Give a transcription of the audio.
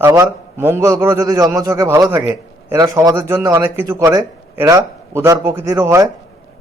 আবার মঙ্গল গ্রহ যদি জন্মছকে ভালো থাকে, এরা সমাজের জন্য অনেক কিছু করে, এরা উদার প্রকৃতিরও হয়।